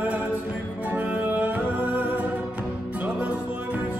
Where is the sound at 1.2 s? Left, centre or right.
Right.